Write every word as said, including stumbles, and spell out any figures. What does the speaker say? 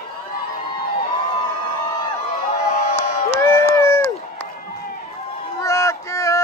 Woo! Rocket!